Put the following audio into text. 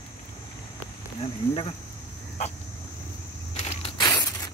නෑ ඉන්නකෝ.